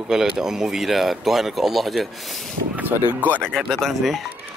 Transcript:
Kalau tengok movie lah, Tuhan ke Allah je. So ada God akan datang sini.